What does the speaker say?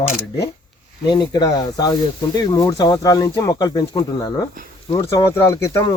మోహన్ రెడ్డి. నేను ఇక్కడ సాగు చేసుకుంటే 3 సంవత్సరాల నుంచి మొక్కలు పెంచుకుంటున్నాను. 3 సంవత్సరాల క్రితం.